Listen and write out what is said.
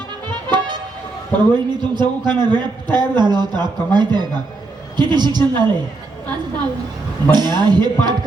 पण वहिनी, तुमचा उखाणा रॅप तयार झाला होता अक्का, माहिती आहे का? किती शिक्षण झालंय? माझं 10वी. बया, हे पाठ.